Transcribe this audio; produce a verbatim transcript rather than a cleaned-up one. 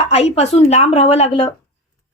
आईपासून लांब राहावं लागलं.